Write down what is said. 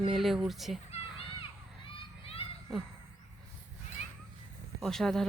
মেলে উড়ছে, অসাধারণ।